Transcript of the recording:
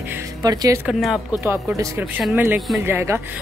Purchase करना है आपको तो आपको डिस्क्रिप्शन में लिंक मिल जाएगा।